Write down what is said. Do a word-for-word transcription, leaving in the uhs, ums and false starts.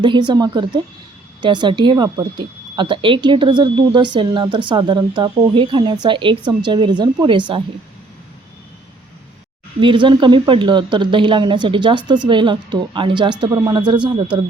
दही जमा करते, त्यासाठी हे वापरते. आता एक लिटर जर दूध असेल ना, तर साधारणतः पोहे खाण्याचा एक चमचा विरजण पुरेसा आहे. विरजण कमी पडलं तर दही लागण्यासाठी जास्तच वेळ लागतो आणि जास्त प्रमाणात जर झालं तर.